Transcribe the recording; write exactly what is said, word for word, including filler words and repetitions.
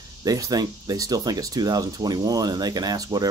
They think they still think it's two thousand twenty-one and they can ask whatever.